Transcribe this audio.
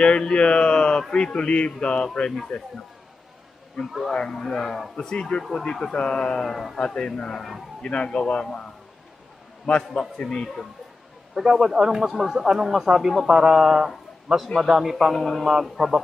They're free to leave the premises na. Yun po ang procedure po dito sa atin na ginagawang mass vaccination. Kagawad, anong masabi mo para mas madami pang magpabakuna?